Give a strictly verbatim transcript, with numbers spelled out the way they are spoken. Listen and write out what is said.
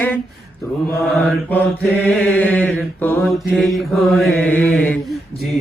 তোমার পথের পথিক হয়ে।